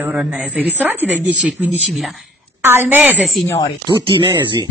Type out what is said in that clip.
Euro al mese, i ristoranti dai 10 ai 15.000 al mese, signori. Tutti i mesi.